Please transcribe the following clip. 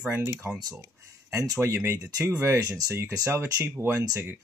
Friendly console. Hence why you made the two versions, so you could sell the cheaper one to